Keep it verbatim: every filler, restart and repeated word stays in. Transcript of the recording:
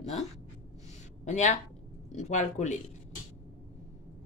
Nan. On y a, nou pral kole l.